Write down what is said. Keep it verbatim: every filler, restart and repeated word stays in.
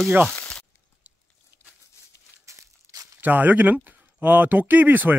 여기가, 자, 여기는 어, 도깨비소예요.